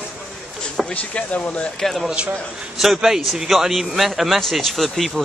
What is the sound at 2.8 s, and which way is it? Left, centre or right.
A man's voice, centre.